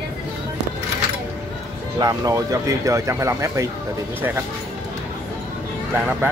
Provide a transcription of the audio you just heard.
Làm nồi cho Future 125 Fi tại tiệm xe khách đang lắp ráp.